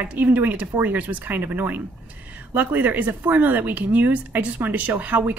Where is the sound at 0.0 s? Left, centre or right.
Right.